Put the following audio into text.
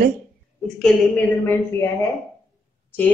इसके लिए मेजरमेंट लिया है 6।